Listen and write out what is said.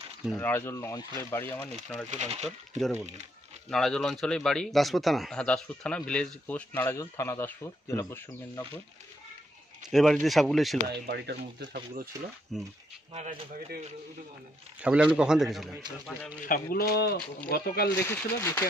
নাড়াজোল অঞ্চলের বাড়ি আমার, নিচ নাড়াজোল অঞ্চল। জোরে বলবেন। নাড়াজোল অঞ্চলে বাড়ি। দাসপুর থানা? হ্যাঁ, দাসপুর থানা, ভিলেজ পোস্ট নাড়াজোল, থানা দাসপুর, জেলা পশ্চিম মেদিনীপুর। এই বাড়িতে সাপগুলো ছিল? হ্যাঁ, এই বাড়িটার মধ্যে সাপগুলো ছিল। সাপগুলো আপনি কখন দেখেছিলেন? সাপগুলো গতকাল দেখেছিল, দেখে।